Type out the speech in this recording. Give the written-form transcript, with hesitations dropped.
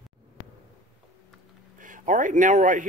All right, now right